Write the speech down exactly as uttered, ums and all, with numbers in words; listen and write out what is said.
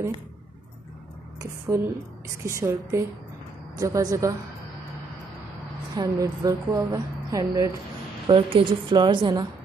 कि फुल इसकी शर्ट पे जगह जगह हैंडमेड वर्क हुआ हुआ है। हैंडमेड वर्क के जो फ्लावर्स हैं ना।